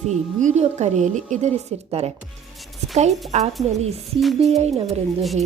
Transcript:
Video ಕರೆಯಲ್ಲಿ ಎದುರಿಸಿರ್ತಾರೆ. Skype ಆ್ಯಪ್ನಲ್ಲಿ ಸಿಬಿಐನವರೆಂದು.